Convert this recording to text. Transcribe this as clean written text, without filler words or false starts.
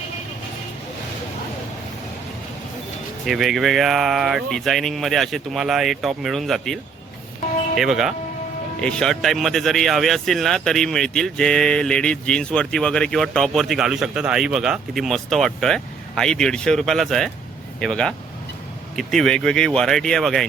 हे वेगवेगळ्या डिझायनिंगमध्ये असे तुम्हाला हे टॉप मिळून जातील. हे बघा, हे शर्ट टाईपमध्ये जरी हवे असतील ना तरी मिळतील, जे लेडीज जीन्सवरती वगैरे किंवा टॉपवरती घालू शकतात. हाही बघा किती मस्त वाटतोय. हाही 150 रुपयालाच आहे. हे बघा, किती वेगवेगळी व्हरायटी आहे बघा.